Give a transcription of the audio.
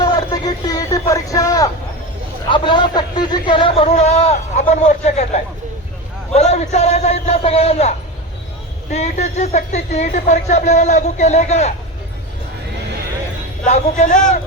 वाटतं की टीईटी परीक्षा आपल्याला सक्तीची केल्या म्हणून हा आपण मोर्चा काढलाय. मला विचारायचं इथल्या सगळ्यांना, टीईटीची सक्ती, टीईटी परीक्षा आपल्याला लागू केली का? लागू केल्या?